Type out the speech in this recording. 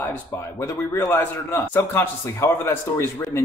Lives by, whether we realize it or not. Subconsciously, however that story is written in